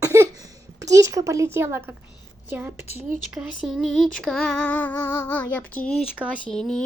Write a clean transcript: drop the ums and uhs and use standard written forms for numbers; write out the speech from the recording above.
Птичка полетела, как... Я птичка, синичка, я птичка, синичка.